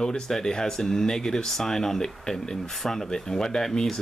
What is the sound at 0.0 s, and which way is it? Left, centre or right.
Speech, centre.